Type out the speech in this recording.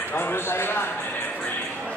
Bagus Thailand.